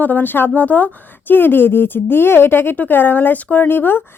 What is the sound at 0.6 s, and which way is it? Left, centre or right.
Speech, left.